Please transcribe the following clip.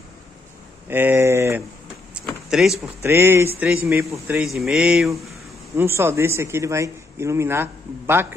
3x3, 3,5 por 3,5. Um só desse aqui ele vai iluminar bacana.